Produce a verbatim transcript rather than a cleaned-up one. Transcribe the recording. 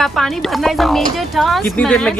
पानी भरना is a major task. कितनी देर लगी?